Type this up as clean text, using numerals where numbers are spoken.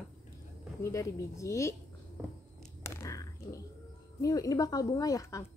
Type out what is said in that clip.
Ini dari biji. Nah, ini bakal bunga ya, Kang?